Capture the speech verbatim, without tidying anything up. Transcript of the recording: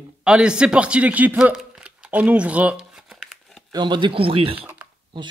Allez, c'est parti l'équipe. On ouvre et on va découvrir.